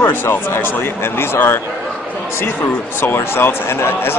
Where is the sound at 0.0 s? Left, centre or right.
Left.